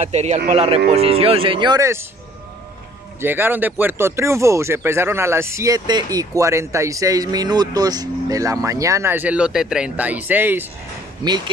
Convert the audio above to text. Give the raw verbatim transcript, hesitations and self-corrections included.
Material para la reposición, señores. Llegaron de Puerto Triunfo, se pesaron a las siete y cuarenta y seis minutos de la mañana. Es el lote treinta y seis, mil.